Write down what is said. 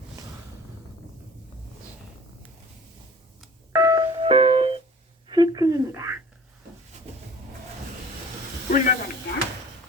10층입니다. 올라갑니다.